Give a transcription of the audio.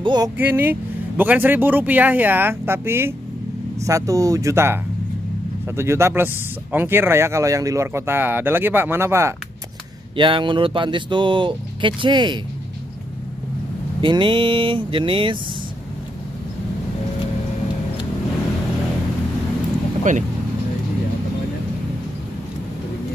Oke nih. Bukan 1.000 rupiah ya, tapi 1 juta. 1 juta plus ongkir lah ya kalau yang di luar kota. Ada lagi Pak, mana Pak? Yang menurut Pak Antis tuh kece. Ini jenis apa ini? Ini ya, apa namanya?